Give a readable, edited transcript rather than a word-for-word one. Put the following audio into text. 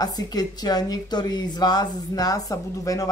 Asi keď niektorí z vás, z nás sa budú venovať